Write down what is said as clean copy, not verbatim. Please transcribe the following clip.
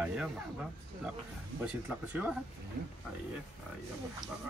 هيا مرحبا. لا بغيتي تلاقي شي واحد؟ هيا هيا مرحبا.